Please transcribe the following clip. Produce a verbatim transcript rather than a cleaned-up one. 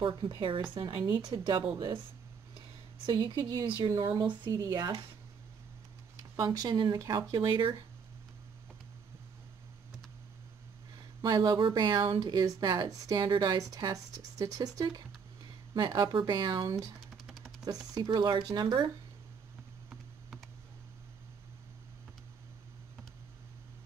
For comparison, I need to double this. So you could use your normal C D F function in the calculator. My lower bound is that standardized test statistic. My upper bound is a super large number.